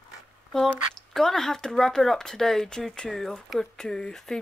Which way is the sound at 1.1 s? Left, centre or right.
Centre.